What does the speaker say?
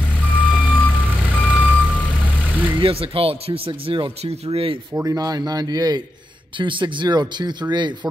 You can give us a call at 260-238-4998. 260-238-4998.